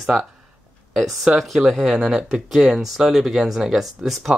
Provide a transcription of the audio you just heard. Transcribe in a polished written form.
That it's circular here, and then it slowly begins, and it gets, this part